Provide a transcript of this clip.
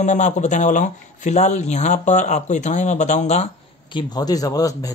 में मैं आपको बताने वाला हूँ। फिलहाल यहाँ पर आपको इतना ही मैं बताऊंगा कि बहुत ही ज़बरदस्त।